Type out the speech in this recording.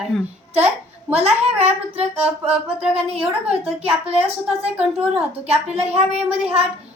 तर मला ह्या वेळापत्रकाने एवढं कळतं की आपल्याला स्वतःचा एक कंट्रोल राहतो की आपल्याला ह्या वेळेमध्ये ह्या.